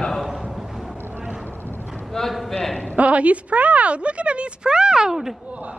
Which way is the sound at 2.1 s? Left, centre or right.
Centre.